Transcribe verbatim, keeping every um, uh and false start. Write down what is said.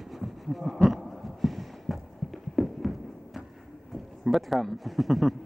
Бэтхэм.